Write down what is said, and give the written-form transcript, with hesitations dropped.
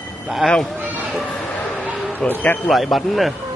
Đã không? Rồi các loại bánh nè.